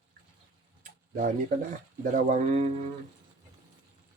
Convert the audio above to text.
Dami pala. Dalawang.